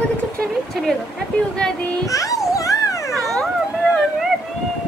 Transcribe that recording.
చెప్పి చెప్పి హ్యాపీ ఉగాది.